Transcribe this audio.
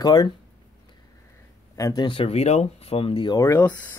Card. Anthony Servito from the Orioles.